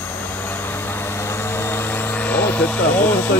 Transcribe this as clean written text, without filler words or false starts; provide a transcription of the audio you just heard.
됐다.